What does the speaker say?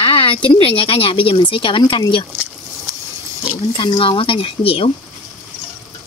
Chín rồi nha cả nhà, bây giờ mình sẽ cho bánh canh vô. Ủa, bánh canh ngon quá cả nhà, dẻo.